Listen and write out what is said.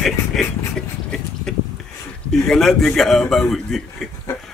You cannot take our Oba with you.